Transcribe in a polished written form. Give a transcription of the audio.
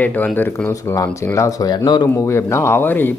வந்து இருக்குன்னு சொல்லலாம் சரிங்களா. ஸோ என்ன ஒரு மூவி அப்படின்னா அவர்.